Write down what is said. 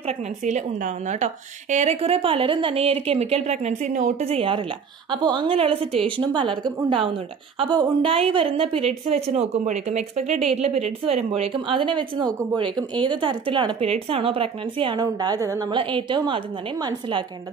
പ്രഗ്നൻസിയിൽ ഉണ്ടാകുന്നത് കേട്ടോ. ഏറെക്കുറെ പലരും തന്നെ ഈ ഒരു chemical pregnancy not ചെയ്യാറില്ല. അപ്പോൾ അങ്ങനെയുള്ള സിറ്റുവേഷനും പലർക്കും ഉണ്ടാവുന്നുണ്ട്. അപ്പോൾ ഉണ്ടായി വരുന്ന പീരിയഡ്സ് വെച്ച് നോക്കുമ്പോഴേക്കും, എക്സ്പെക്റ്റഡ് ഡേറ്റിൽ പീരിയഡ്സ് വരുമ്പോഴേക്കും അതിനെ വെച്ച് നോക്കുമ്പോഴേക്കും ഏത് തരത്തിലാണ് പീരിയഡ്സ് ആണോ പ്രഗ്നൻസി ആണോ ഉണ്ടായതെന്ന് നമ്മൾ ഏറ്റവും ആദ്യം തന്നെ മനസ്സിലാക്കേണ്ടത്.